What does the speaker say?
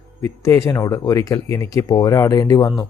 വിത്തേശനോട് ഒരിക്കൽ എനിക്ക് പോരാടേണ്ടി വന്നു.